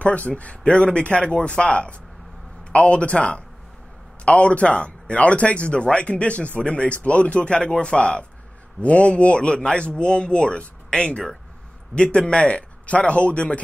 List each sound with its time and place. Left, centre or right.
0.0 s speech: left